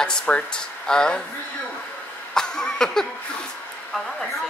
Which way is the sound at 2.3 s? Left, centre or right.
Centre.